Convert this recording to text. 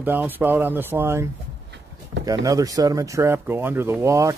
Downspout on this line. Got another sediment trap, go under the walk.